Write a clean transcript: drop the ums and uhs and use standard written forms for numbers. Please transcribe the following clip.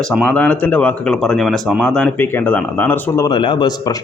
സമാധാനത്തിന്റെ വാക്കുകൾ പറഞ്ഞവനെ സമാധാനിപ്പിക്കേണ്ടതാണ്. അതാണ് റസൂലുള്ളാഹി പറഞ്ഞത്, ലാ ബസ്, പ്രശ്നം.